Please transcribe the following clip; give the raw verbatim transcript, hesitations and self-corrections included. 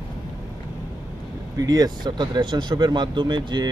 PDS অর্থাৎ ration শপের মাধ্যমে যে।